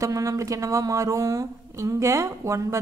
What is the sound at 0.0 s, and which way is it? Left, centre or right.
A woman's voice, right.